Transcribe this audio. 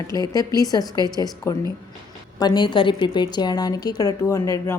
అట్లయితే please subscribe చేసుకోండి. Paneer curry prepare చేయడానికి ఇక్కడ 200 గ్రామ్.